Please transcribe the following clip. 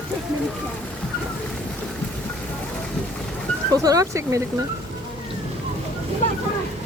Fotoğraf çekmedik mi?